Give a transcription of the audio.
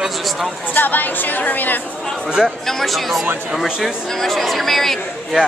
Stop buying shoes, Romina. What's that? No more shoes. No more shoes? No more shoes. You're married. Yeah.